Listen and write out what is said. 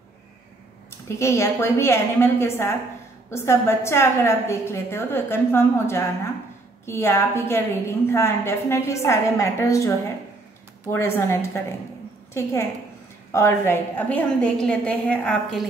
ठीक है, या कोई भी एनिमल के साथ उसका बच्चा अगर आप देख लेते हो तो कंफर्म हो जाना कि ये आप ही का रीडिंग था। एंड डेफिनेटली सारे मैटर्स जो है वो रेजोनेट करेंगे, ठीक है। ऑल राइट, अभी हम देख लेते हैं आपके लिए।